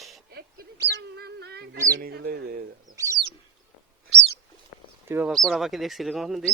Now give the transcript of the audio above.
বিরিয়ানিগুলোই। তুই বাবা কোড়া পাখি দেখছিলি কোনোদিন?